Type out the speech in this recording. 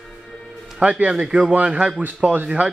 Hope you're having a good one. Hope it was positive. Hope